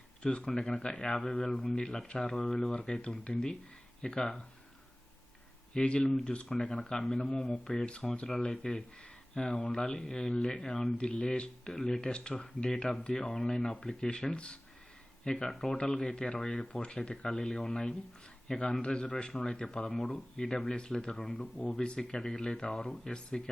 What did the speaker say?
చూసుకుంటే కనుక 50,000 నుండి 1,60,000 వరకు అయితే ఉంటుంది. ఇక ఏజ్ లిమిట్ చూసుకుంటే కనుక మినిమం 37 సంవత్సరాలు అయితే ఉండాలి on the latest date of the online applications. ఇక టోటల్గా అయితే 25 పోస్టులు అయితే ఖాళీలుగా ఉన్నాయి. ఇక అన్రిజర్వేషన్లో అయితే 13, ఈడబ్ల్యూఎస్లో అయితే 2, ఓబీసీ కేటగిరీలో అయితే 6, ఎస్సీ.